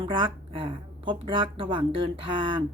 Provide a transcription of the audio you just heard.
รัก พบรักระหว่างเดินทาง